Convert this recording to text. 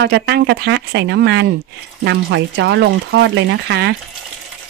เราจะตั้งกระทะใส่น้ำมันนำหอยจ้อลงทอดเลยนะคะ